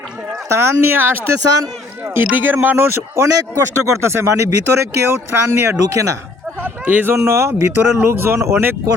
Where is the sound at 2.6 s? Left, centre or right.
Right.